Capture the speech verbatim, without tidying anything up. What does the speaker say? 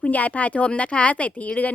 คุณยายพาชมนะคะเศรษฐีเรือน